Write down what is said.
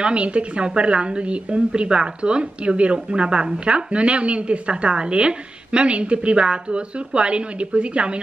A mente che stiamo parlando di un privato, ovvero una banca, non è un ente statale, ma è un ente privato sul quale noi depositiamo i